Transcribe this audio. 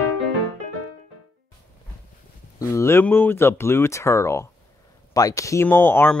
Limu the Blue Turtle by Kimo R.